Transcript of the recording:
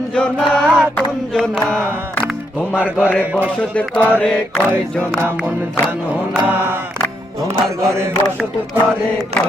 কুঞ্জনা কুঞ্জনা, তোমার ঘরে বসত করে কয়জনা মন জানো না, তোমার ঘরে বসত করে।